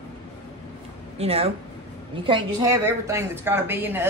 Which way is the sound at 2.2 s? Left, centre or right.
Centre.